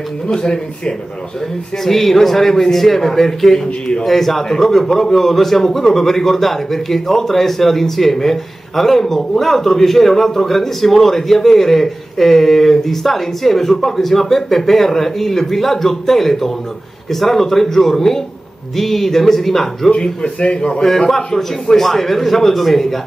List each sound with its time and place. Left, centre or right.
0.3 s speech: centre
1.9 s a man's voice: centre
19.9 s a man's voice: left
20.8 s a man's voice: centre